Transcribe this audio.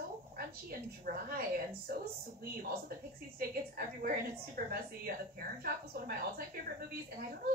So crunchy and dry and so sweet. Also, the Pixie stick gets everywhere and it's super messy. The Parent Trap was one of my all-time favorite movies, and I don't know.